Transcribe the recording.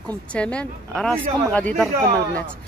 الثمن راسكم غادي يضركم البنات.